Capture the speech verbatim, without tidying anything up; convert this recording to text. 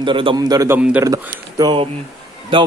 Dum dum dum dum dum.